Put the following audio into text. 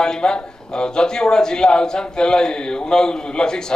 प्रणालीमा जतिवटा जिल्लाहरू छन् त्यसलाई उनीहरू ल ठिक छ।